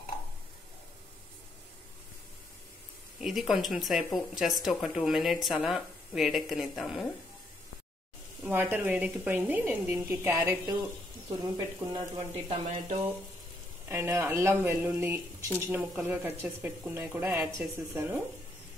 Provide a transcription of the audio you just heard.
ఇది కొంచెం సేపు జస్ట్ ఒక 2 మినిట్స్ అలా వేడెక్కనిద్దాము. వాటర్ వేడెక్కిపోయింది. నేను దీనికి క్యారెట్, తురిమి పెట్టుకున్నటువంటి టమాటో అండ్ అల్లం వెల్లుల్లి చిన్న చిన్న ముక్కలుగా కట్ చేసి పెట్టుకున్నవి కూడా యాడ్ చేసేసాను.